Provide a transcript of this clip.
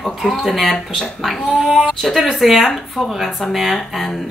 Og kutte ned på kjøttmengden. Kjøttindustrien forurenser mer enn